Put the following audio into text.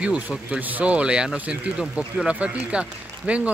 Più sotto il sole, hanno sentito un po' più la fatica, vengono.